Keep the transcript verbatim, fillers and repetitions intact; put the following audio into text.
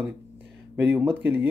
ने मेरी उम्मत के लिए।